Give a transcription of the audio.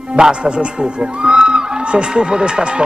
Basta, sono stufo. Sono stufo di sta storia.